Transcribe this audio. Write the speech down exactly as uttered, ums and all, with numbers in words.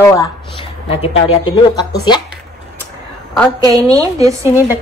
Bawah. Nah, kita lihatin dulu kaktus ya. Oke, ini di sini.